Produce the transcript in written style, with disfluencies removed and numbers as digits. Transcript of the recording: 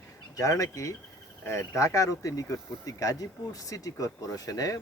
যারা নাকি ঢাকার অতি নিকটবর্তী গাজীপুর সিটি কর্পোরেশনে।